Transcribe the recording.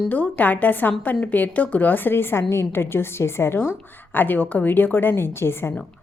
ముందు టాటా సంపన్న్ పేరుతో గ్రోసరీస్ అన్నీ ఇంట్రడ్యూస్ చేశారు. అది ఒక వీడియో కూడా నేను చేశాను.